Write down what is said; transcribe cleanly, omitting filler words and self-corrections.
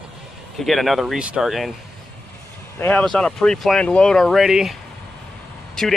Could get another restart in. They have us on a pre-planned load already. 2